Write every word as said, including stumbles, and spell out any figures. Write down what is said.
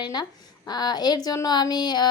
না। এর জন্য আমি।